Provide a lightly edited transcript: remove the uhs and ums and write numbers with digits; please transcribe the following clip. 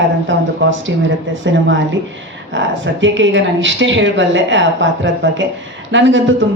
ಆದಂಥ ಒಂದು ಕಾಸ್ಟ್ಯೂಮ್ ಇರುತ್ತೆ ಸಿನಿಮಾ ಅಲ್ಲಿ. ಸದ್ಯಕ್ಕೆ ಈಗ ನಾನು ಇಷ್ಟೇ ಹೇಳಬಲ್ಲೆ ಆ ಪಾತ್ರದ ಬಗ್ಗೆ. ನನಗಂತೂ ತುಂಬ.